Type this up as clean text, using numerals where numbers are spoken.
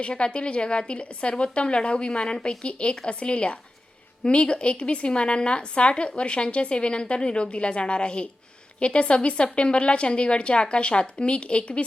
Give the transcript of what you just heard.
दशकातील जगातील सर्वोत्तम लढाऊ विमानांपैकी एक असलेल्या मिग-21 विमानांना 60 वर्षांच्या सेवेनंतर निरोप दिला जाणार आहे. येत्या 26 सप्टेंबरला चंदीगडच्या आकाशात मिग-21.